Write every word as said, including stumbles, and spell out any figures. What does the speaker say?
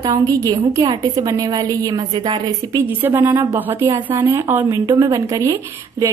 बताऊंगी गेहूं के आटे से बनने वाली ये मजेदार रेसिपी, जिसे बनाना बहुत ही आसान है और मिनटों में बनकर ये रेडी।